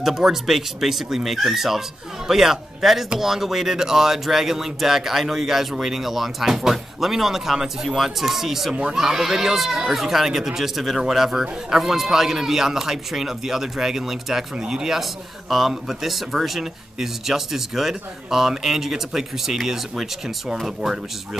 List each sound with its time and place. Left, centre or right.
0.0 s speech: centre